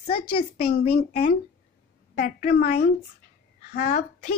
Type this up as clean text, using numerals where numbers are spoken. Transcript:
Such as penguin and petremynes have thick